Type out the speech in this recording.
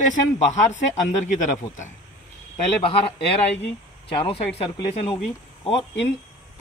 Circulation बाहर से अंदर की तरफ होता है। पहले बाहर एयर आएगी, चारों साइड सर्कुलेशन होगी और इन